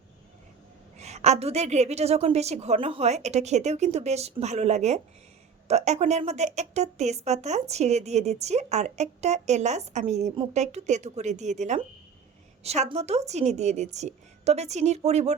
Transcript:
আর দুধের গ্রেভিটা যখন বেশি ঘন হয়, এটা খেতেও কিন্তু বেশ ভালো লাগে। তো এখন এর মধ্যে একটা তেজপাতা ছিঁড়ে দিয়ে দিচ্ছি, আর একটা এলাচ আমি মুখটা একটু তেতো করে দিয়ে দিলাম। স্বাদ মতো চিনি দিয়ে দিচ্ছি, তবে চিনির পরিবর্তে।